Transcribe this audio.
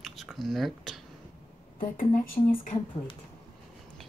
Let's connect. The connection is complete.